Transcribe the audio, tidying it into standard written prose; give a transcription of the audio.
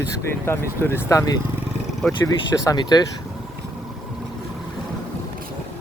Z klientami, z turystami. Oczywiście sami też.